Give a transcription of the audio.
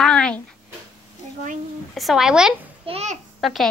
Fine. We're going. So I win? Yes. Okay.